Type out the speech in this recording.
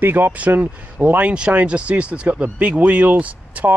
Big option, lane change assist. It's got the big wheels,